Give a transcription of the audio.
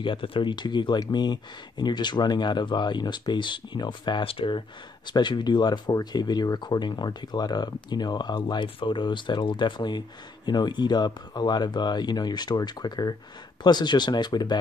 You got the 32 gig like me, and you're just running out of space, faster, especially if you do a lot of 4K video recording or take a lot of live photos. That'll definitely eat up a lot of your storage quicker. Plus, it's just a nice way to back